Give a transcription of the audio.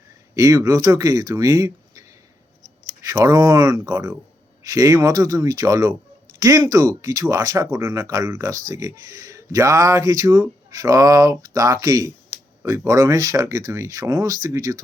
এই ব্রতকে তুমি স্মরণ করো, সেই মতো তুমি চলো, কিন্তু কিছু আশা করো না কারুর কাছ থেকে। যা কিছু সব তাকে, ওই পরমেশ্বরকে তুমি সমস্ত কিছু।